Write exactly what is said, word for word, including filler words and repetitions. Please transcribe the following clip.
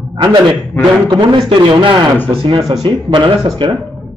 Ándale, Una- como una estéreo, unas bocinas así. Bueno, de esas que eran.